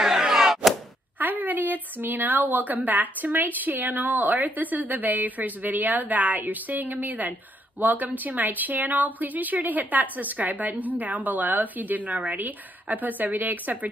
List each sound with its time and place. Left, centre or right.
0.0 s whack: centre
1.2 s a woman's voice: right